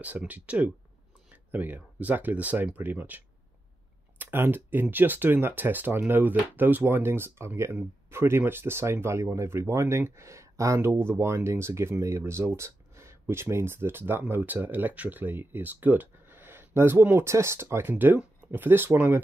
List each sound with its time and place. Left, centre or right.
0.3 s speech: right